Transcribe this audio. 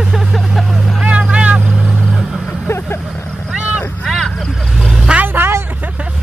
Thấy không? Thấy không? Thấy không? Thấy. Thấy.